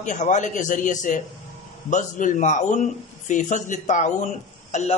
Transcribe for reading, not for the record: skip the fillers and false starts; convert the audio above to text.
के हवाले के ज़रिए से बज़लुल माऊन फ़ी फ़ज़्ल ताऊन। अल्लाह।